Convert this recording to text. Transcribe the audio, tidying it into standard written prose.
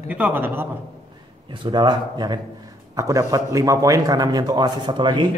Itu apa, dapat apa? Ya sudahlah, biarin. Aku dapat 5 poin karena menyentuh oasis satu lagi.